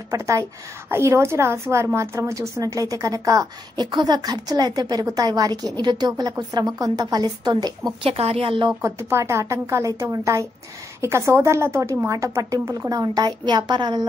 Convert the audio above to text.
ఏర్పడతాయి. ఈ రోజు రాశి వారు మాత్రము చూసినట్లయితే కనుక ఎక్కువగా ఖర్చులు అయితే పెరుగుతాయి వారికి. నిరుద్యోగులకు శ్రమ కొంత ఫలిస్తుంది. ముఖ్య కార్యాల్లో కొద్దిపాటి ఆటంకాలు అయితే ఉంటాయి. ఇక సోదరులతోటి మాట పట్టింపులు కూడా ఉంటాయి. వ్యాపారాలలో.